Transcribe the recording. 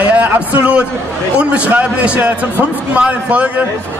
Ja, absolut unbeschreiblich, zum fünften Mal in Folge.